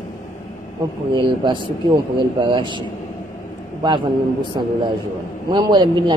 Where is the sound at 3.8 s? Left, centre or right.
Centre.